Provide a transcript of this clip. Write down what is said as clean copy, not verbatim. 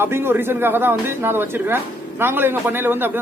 அப்படிங்கிற ஒரு ரீசனுக்காக தான் வந்து நான் அதை வச்சிருக்கேன். நாங்களும் எங்க பண்ணையில வந்து அப்படிதான்.